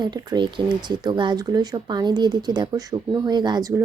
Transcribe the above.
একটা ট্রে কিনেছি। তো গাছগুলোই সব পানি দিয়ে দিচ্ছি। দেখো শুকনো হয়ে গাছগুলো।